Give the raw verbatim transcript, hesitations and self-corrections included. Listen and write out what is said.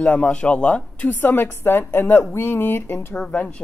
mashallah, to some extent, and that we need intervention.